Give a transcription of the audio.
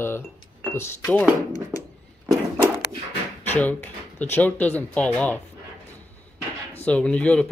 The Storm choke, the choke doesn't fall off. So when you go to